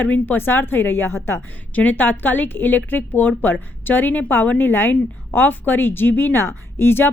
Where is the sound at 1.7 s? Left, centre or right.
Left.